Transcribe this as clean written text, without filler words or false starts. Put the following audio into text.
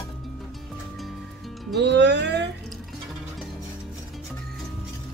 물.